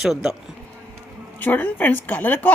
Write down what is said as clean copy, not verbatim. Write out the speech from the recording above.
చూద్దాం. చూడండి friends, colour.